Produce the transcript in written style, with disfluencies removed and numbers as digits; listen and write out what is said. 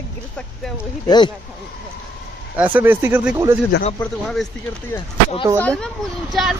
गिर सकते हैं वही देखना था मुझे। ऐसे बेइज्जती करती है कॉलेज के, जहाँ पढ़ते वहाँ बेइज्जती करती है ऑटो वाले। 4